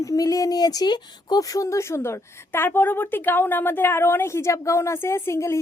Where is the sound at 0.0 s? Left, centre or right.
Left.